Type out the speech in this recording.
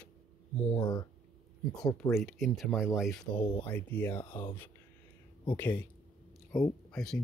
more incorporate into my life the whole idea of, okay, oh, I seem